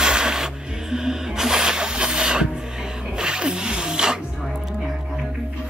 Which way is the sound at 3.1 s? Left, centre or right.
Centre.